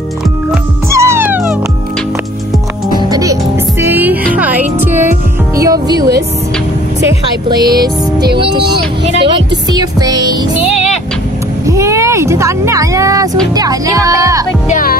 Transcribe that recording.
Kucing. Adik, say hi to your viewers. Say hi, please. They want to see your face. Hey, dia tak nak lah. Sudahlah. Dia makan yang pedas.